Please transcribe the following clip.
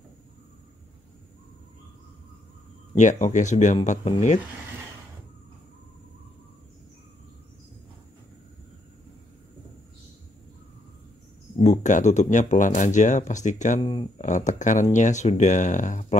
Ya, oke, sudah 4 menit. Buka tutupnya pelan aja, pastikan tekanannya sudah pelan.